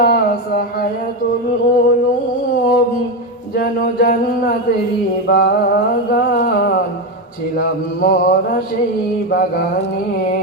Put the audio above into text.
হায়াতুল উলুম যেন জান্নাতেরই বাগান, ছিলাম মরা সেই বাগানে।